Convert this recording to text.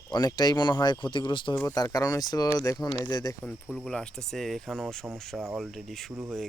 অনেকটাই মনে হয় ক্ষতিগ্রস্ত হইব। তার কারণ হচ্ছিল দেখুন, এই যে দেখুন ফুলগুলো আসতেছে, এখানেও সমস্যা অলরেডি শুরু হয়ে।